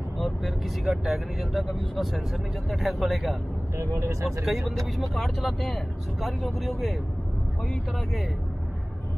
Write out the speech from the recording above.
और फिर किसी का टैग नहीं चलता, कभी उसका सेंसर नहीं चलता टैग वाले का। टैग वाले का सेंसर। और कई बंदे बीच में कार्ड चलाते हैं सरकारी नौकरियों के, कई तरह के।